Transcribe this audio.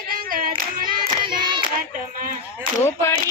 ગંગા જમનાના ઘાટમાં. ઝૂંપડી.